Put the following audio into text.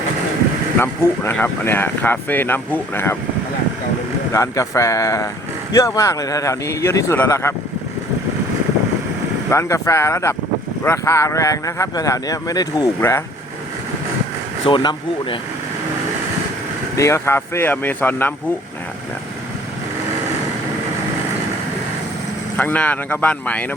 น้ำพุนะครับเนี่ยคาเฟ่น้ำพุนะครับ ตลาดเก่าลงเรือ ร้านกาแฟ เยอะมากเลยแถวๆนี้เยอะที่สุดแล้วล่ะครับ ร้านกาแฟระดับราคาแรงนะครับแถวๆนี้ไม่ได้ถูกนะ โซนน้ำพุเนี่ย นี่ก็คาเฟ่อเมซอนน้ำพุนะฮะเนี่ย ข้างหน้านั้นก็บ้านใหม่นะ